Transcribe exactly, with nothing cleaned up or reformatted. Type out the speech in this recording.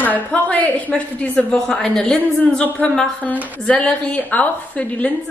Mal Porree. Ich möchte diese Woche eine Linsensuppe machen. Sellerie auch für die Linsen.